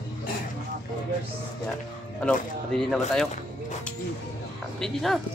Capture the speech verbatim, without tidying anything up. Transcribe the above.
Kaya, ano, ready na ba tayo? Ready na.